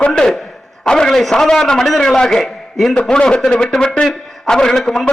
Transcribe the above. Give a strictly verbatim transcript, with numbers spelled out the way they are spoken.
கொண்டு அவர்களை சாதாரண மனிதர்களாக இந்த பூலோகத்தில் விட்டுவிட்டு அவர்களுக்கு முன்பு.